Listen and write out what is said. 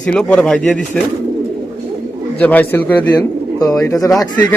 ছিল, পরে ভাই দিয়ে দিছে যে ভাই সেল করে দিয়েন। তো এটা যে রাখছি।